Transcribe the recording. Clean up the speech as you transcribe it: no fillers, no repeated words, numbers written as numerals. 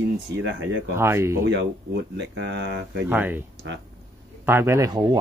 子咧係一個好有活力啊嘅嘢啊。帶俾你好運。